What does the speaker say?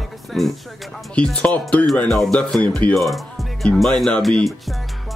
He's top 3 right now, definitely in PR. He might not be.